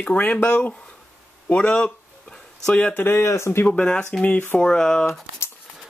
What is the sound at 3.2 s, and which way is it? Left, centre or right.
Speech, left.